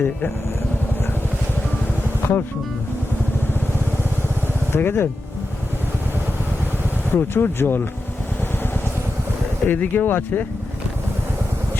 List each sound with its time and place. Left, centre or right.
2.2 s speech: left
4.7 s speech: left
7.1 s speech: left
9.6 s speech: left